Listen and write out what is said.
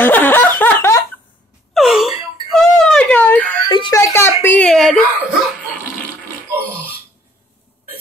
Oh my god. Shrek got beaten.